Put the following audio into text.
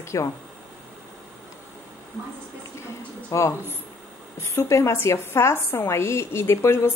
Aqui, ó. Ó, super macia. Façam aí e depois